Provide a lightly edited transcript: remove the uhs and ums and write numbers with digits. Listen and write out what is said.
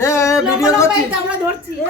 Video করছিস? আমরা ধরছি।